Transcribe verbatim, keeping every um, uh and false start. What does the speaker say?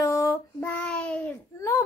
Bye. No.